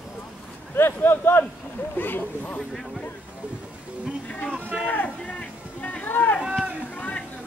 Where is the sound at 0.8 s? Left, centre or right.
Left.